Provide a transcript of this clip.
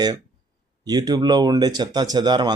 యూట్యూబ్లో ఉండే చెత్త చెదారం.